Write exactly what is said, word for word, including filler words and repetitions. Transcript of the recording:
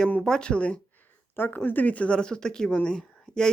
Бачили? Так, ось дивіться, зараз ось такі вони. Я